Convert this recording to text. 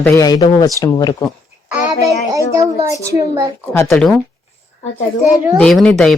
55వ వచనం వరకు. 55వ వచనం వరకు. అతడు అతడు దేవుని దయ.